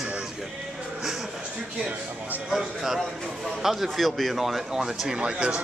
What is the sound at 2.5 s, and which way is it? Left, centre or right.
Speech, centre.